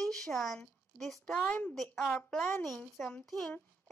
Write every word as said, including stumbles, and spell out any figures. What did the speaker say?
This time they are planning something.